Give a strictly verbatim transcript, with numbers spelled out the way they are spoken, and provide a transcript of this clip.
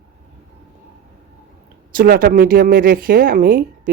চুলাটা মিডিয়ামে রেখে আমি।